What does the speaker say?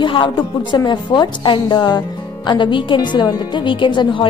You have to put some efforts and அந்த வீக்கெண்ட்ஸில் வந்துட்டு, weekends and